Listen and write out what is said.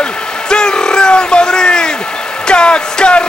Del Real Madrid. Kaká.